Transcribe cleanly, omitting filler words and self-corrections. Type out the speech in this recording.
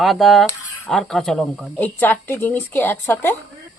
আদা আর কাঁচা লঙ্কা, এই চারটে জিনিসকে একসাথে।